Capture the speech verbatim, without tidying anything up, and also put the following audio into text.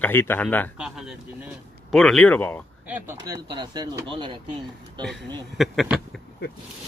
Cajitas anda. Cajas del dinero. Puros libros, babo. Es papel para hacer los dólares aquí en Estados Unidos.